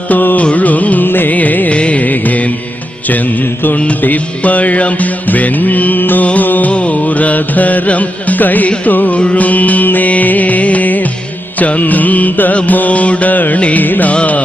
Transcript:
തൊഴുന്നേൻ. ചെന്തുണ്ടിപ്പഴം വെണ്ണൂരധരം കൈതൊഴുന്നേ. ചന്തമോടണിനാ.